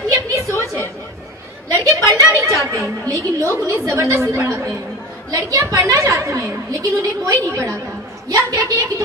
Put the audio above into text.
अपनी अपनी सोच है। लड़के पढ़ना नहीं चाहते, लेकिन लोग उन्हें जबरदस्ती पढ़ाते हैं। लड़कियां पढ़ना चाहती हैं, लेकिन उन्हें कोई नहीं पढ़ाता। यह कह के कि।